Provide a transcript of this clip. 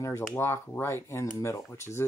And there's a lock right in the middle, which is